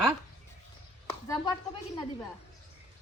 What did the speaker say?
হ্যাঁ? জাম্পাট কবে কিনা দিবা?